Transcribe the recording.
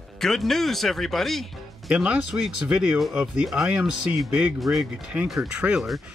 Good news, everybody! In last week's video of the IMC Big Rig tanker trailer,